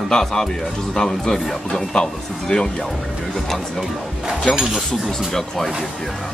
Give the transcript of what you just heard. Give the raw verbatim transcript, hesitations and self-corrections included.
很大的差别啊，就是他们这里啊不是用倒的，是直接用舀的，有一个汤匙用舀的，这样子的速度是比较快一点点啊。